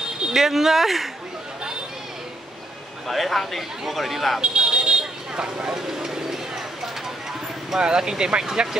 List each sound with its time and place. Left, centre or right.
0.3 s speech: centre
3.1 s speech: centre
4.4 s vehicle: right
7.7 s speech: centre